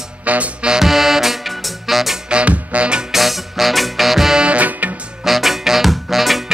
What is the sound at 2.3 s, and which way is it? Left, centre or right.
Music, right.